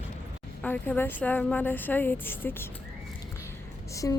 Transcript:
Arkadaşlar, Maraş'a yetiştik. Şimdi